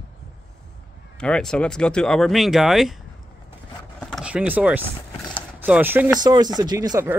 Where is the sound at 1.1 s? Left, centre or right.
Centre.